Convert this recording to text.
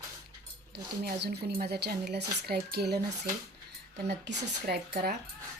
तर तुम्ही अजून कोणी माझ्या चॅनलला सबस्क्राईब केलं नसेल तर नक्की सबस्क्राईब करा.